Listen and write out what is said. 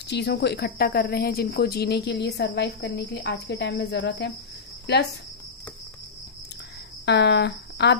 चीज़ों को इकट्ठा कर रहे हैं जिनको जीने के लिए, सर्वाइव करने के लिए आज के टाइम में ज़रूरत है। प्लस आप।